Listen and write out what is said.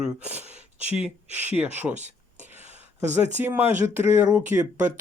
Чи ще щось. За ці майже 3 роки Петро.